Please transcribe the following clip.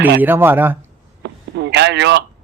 ดีเนาะพ่อเนาะ ใช่อยู่